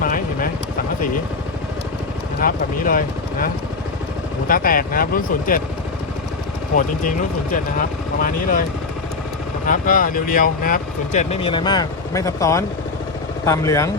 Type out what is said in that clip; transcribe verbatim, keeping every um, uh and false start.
ไม้เห็นไหมสังกะสี นะครับ แบบนี้เลยนะ หูตาแตกนะครับรุ่น ศูนย์เจ็ด โหดจริงๆ รุ่น ศูนย์เจ็ด นะครับ ประมาณนี้เลย นะครับ ก็เรียวๆนะครับ ศูนย์เจ็ด ไม่มีอะไรมาก ไม่ซับซ้อน ต่ำเหลือง